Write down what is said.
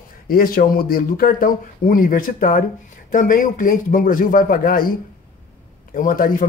Este é o modelo do cartão universitário. Também o cliente do Banco Brasil vai pagar aí uma tarifa.